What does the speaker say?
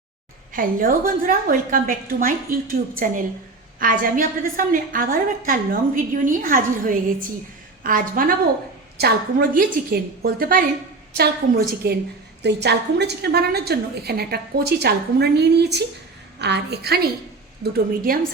Hello বন্ধুরা, welcome back to my YouTube channel. আজ আমি আপনাদের সামনে আবারও একটা লং ভিডিও নিয়ে হাজির হয়ে গেছি। আজ বানাবো চাল কুমড়ো দিয়ে চিকেন, বলতে পারেন চাল কুমড়ো চিকেন। তো এই চাল কুমড়ো চিকেন বানানোর জন্য এখানে একটা কচি চাল কুমড়ো নিয়ে নিয়েছি, আর এখানে দুটো মিডিয়াম।